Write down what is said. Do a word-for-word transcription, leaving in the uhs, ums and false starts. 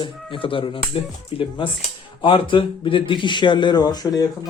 Ne kadar önemli bilinmez. Artı bir de dikiş yerleri var. Şöyle yakından.